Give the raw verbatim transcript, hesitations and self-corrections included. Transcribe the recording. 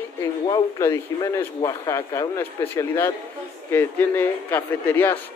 En Huautla de Jiménez, Oaxaca, una especialidad que tiene cafeterías.